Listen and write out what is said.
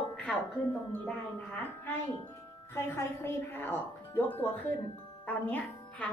เข่าขึ้นตรงนี้ได้นะคะ ให้ค่อยๆคลี่ผ้าออก ยกตัวขึ้น ตอนนี้เท้า